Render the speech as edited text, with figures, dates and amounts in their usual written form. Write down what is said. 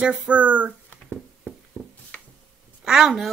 Are for, I don't know.